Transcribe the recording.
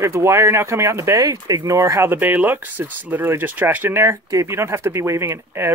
We have the wire now coming out in the bay. Ignore how the bay looks. It's literally just trashed in there. Gabe, you don't have to be waving in